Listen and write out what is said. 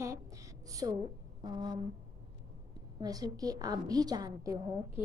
है। सो वैसे कि आप भी जानते हो कि।